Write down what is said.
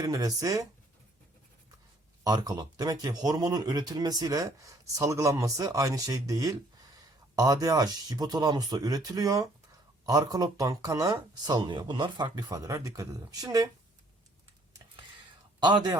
Neresi? Arka lob. Demek ki hormonun üretilmesiyle salgılanması aynı şey değil. ADH hipotalamusta üretiliyor. Arka lobdan kana salınıyor. Bunlar farklı ifadeler. Dikkat edelim. Şimdi ADH.